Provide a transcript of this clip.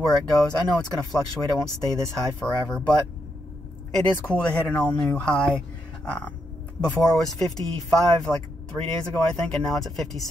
Where it goes. I know it's going to fluctuate. It won't stay this high forever, but it is cool to hit an all new high. Before it was 55 like 3 days ago, I think, and now it's at 56.